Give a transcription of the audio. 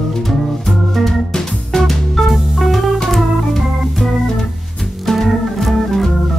(no speech)